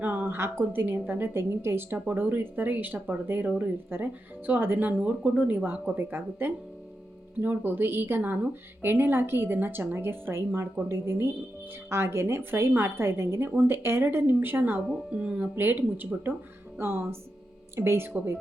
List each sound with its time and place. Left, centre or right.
0.0 s a woman's voice: right
15.1 s speech: centre
15.5 s a woman's voice: right